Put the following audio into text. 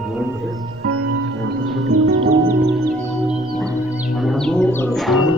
Waan ta'eef akkasumas kana ammoo.